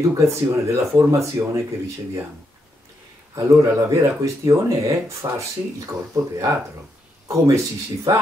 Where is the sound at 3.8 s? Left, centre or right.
Right.